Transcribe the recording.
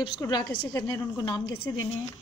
Shapes को draw कैसे करने हैं और उनको नाम कैसे देने हैं।